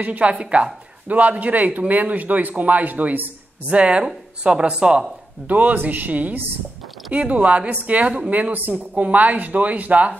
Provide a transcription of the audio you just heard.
A gente vai ficar do lado direito, menos 2 com mais 2, 0, sobra só 12x. E do lado esquerdo, menos 5 com mais 2 dá